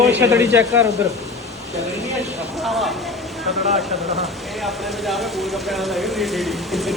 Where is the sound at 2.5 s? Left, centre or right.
Centre.